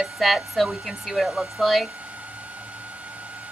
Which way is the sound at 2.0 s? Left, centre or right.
Right.